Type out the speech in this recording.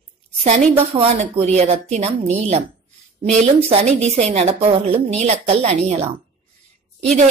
சனி பகவானுக்குரிய ரத்தினம் நீலம். மேலும் சனி திசை நடப்பவர்களும் நீலக்கல் அணியலாம். இதை